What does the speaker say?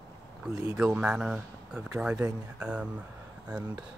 legal manner of driving, and